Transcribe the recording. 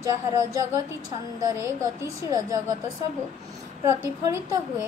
ଯାହାର ଜଗତି ଛନ୍ଦରେ ଗତିଶୀଳ ଜଗତ ସବୁ ପ୍ରତିଫଳିତ ହୁଏ।